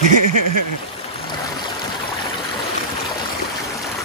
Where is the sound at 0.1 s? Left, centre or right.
Right.